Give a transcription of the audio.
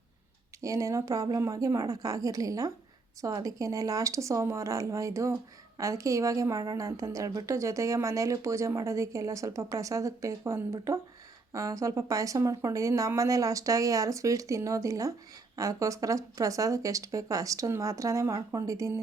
ಏನೇನೋ ಪ್ರಾಬ್ಲಮ್ ಆಗಿ ಮಾಡೋಕ್ಕಾಗಿರಲಿಲ್ಲ. ಸೊ ಅದಕ್ಕೇ ಲಾಸ್ಟ್ ಸೋಮವಾರ ಅಲ್ವಾ ಇದು, ಅದಕ್ಕೆ ಇವಾಗೇ ಮಾಡೋಣ ಅಂತಂದು ಹೇಳ್ಬಿಟ್ಟು, ಜೊತೆಗೆ ಮನೇಲಿ ಪೂಜೆ ಮಾಡೋದಕ್ಕೆಲ್ಲ ಸ್ವಲ್ಪ ಪ್ರಸಾದಕ್ಕೆ ಬೇಕು ಅಂದ್ಬಿಟ್ಟು ಸ್ವಲ್ಪ ಪಾಯಸ ಮಾಡ್ಕೊಂಡಿದ್ದೀನಿ. ನಮ್ಮ ಮನೇಲಿ ಅಷ್ಟಾಗಿ ಯಾರೂ ಸ್ವೀಟ್ ತಿನ್ನೋದಿಲ್ಲ, ಅದಕ್ಕೋಸ್ಕರ ಪ್ರಸಾದಕ್ಕೆ ಎಷ್ಟು ಬೇಕೋ ಅಷ್ಟೊಂದು ಮಾತ್ರನೇ ಮಾಡ್ಕೊಂಡಿದ್ದೀನಿ.